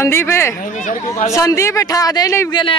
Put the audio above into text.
संदीप, संदीप उठा दे नहीं गेले।